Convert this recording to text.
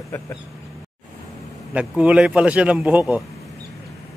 Nagkulay pala siya ng buhok, oh.